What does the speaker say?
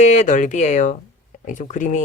넓이에요. 좀 그림이.